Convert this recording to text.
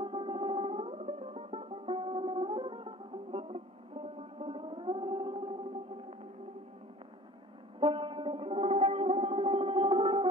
(no speech)